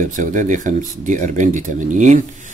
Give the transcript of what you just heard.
بتساوي ده، دي 5، دي 40، دي 80.